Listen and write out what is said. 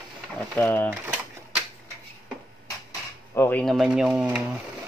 At okay naman yung